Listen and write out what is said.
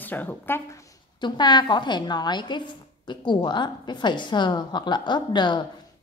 Sở hữu cách. Chúng ta có thể nói cái của, cái phẩy sờ hoặc là of the.